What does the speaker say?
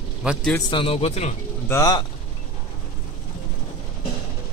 Бати, ти стана много готино. Да.